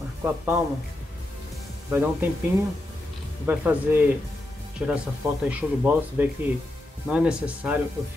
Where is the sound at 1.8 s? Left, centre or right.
Centre.